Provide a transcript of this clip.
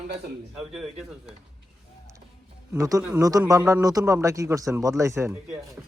নতুন নতুন বামটা কি করছেন, বদলাইছেন?